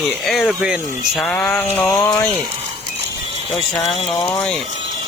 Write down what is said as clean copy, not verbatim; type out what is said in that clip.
Elephant ช้างน้อย เจ้าช้างน้อย